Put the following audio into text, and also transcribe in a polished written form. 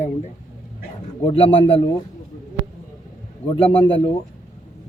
ఉండే గొడ్ల మందలు.